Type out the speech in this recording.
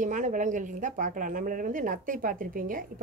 முக்கியமான விலங்குகள் இருந்தால் பார்க்கலாம். நம்மள வந்து நத்தை பார்த்துருப்பீங்க. இப்போ.